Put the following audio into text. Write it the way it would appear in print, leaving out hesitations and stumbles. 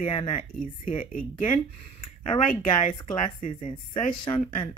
Liana is here again. All right, guys, class is in session and